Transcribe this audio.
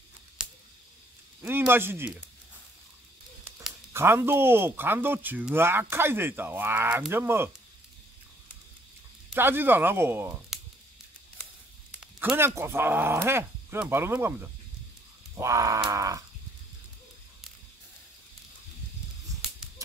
이 맛이지. 간도 정확하게 돼 있다. 완전 뭐 짜지도 안 하고 그냥 고소해. 그냥 바로 넘어갑니다. 와.